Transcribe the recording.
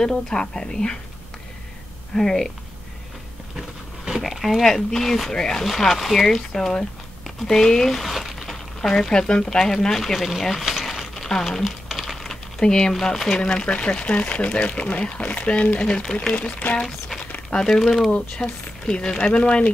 Little top heavy. Alright. Okay, I got these right on top here, so they are a present that I have not given yet. Thinking about saving them for Christmas because they're for my husband and his birthday just passed. They're little chess pieces. I've been wanting to